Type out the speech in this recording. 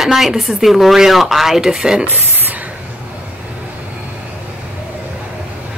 At night, this is the L'Oreal Eye Defense.